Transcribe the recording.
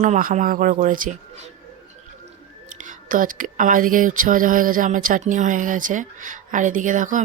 মাখা মাখা করে করেছি। তো আজকে আমার এদিকে উচ্ছে ভাজা হয়ে গেছে, আমের চাটনিও হয়ে গেছে। আর এদিকে দেখো।